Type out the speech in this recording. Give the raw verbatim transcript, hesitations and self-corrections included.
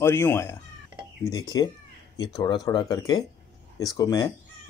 और यूँ आया। ये देखिए, ये थोड़ा थोड़ा करके इसको मैं।